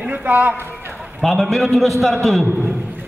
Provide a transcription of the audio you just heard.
Minuta. Máme minutu do startu.